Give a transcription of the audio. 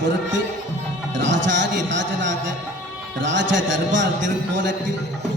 பொருட்டு ராஜாதி ராஜனாக ராஜ தர்பார் திருக்கோலத்தில்.